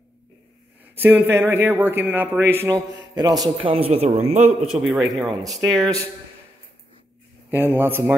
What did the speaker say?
Ceiling fan right here, working and operational. It also comes with a remote, which will be right here on the stairs. And lots of